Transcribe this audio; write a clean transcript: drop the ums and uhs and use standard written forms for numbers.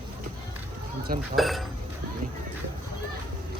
괜찮다.